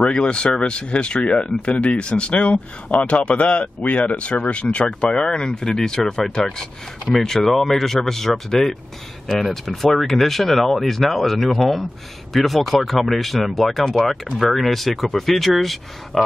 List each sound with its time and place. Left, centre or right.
0.1 s speech: centre